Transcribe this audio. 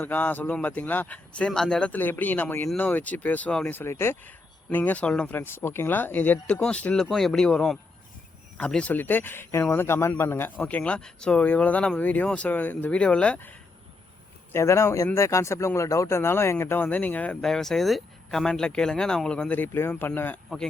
இருக்கான் சொல்லுவோம் பார்த்தீங்களா? சேம் அந்த இடத்துல எப்படி நம்ம இன்னும் வச்சு பேசுவோம் அப்படின்னு சொல்லிட்டு நீங்கள் சொல்லணும் ஃப்ரெண்ட்ஸ், ஓகேங்களா? இது எட்டுக்கும் ஸ்டில்லுக்கும் எப்படி வரும் அப்படின்னு சொல்லிட்டு எனக்கு வந்து கமெண்ட் பண்ணுங்கள், ஓகேங்களா? ஸோ இவ்வளோ தான் நம்ம வீடியோ. ஸோ இந்த வீடியோவில் எதனா எந்த கான்செப்டில் உங்களுக்கு டவுட் இருந்தாலும் என்கிட்ட வந்து நீங்கள் தயவுசெய்து கமெண்ட்டில் கேளுங்க. நான் உங்களுக்கு வந்து ரீப்ளேவும் பண்ணுவேன், ஓகே.